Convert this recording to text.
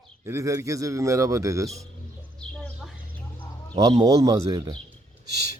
Elif, herkese bir merhaba de kız. Merhaba. Ama olmaz öyle. Şş.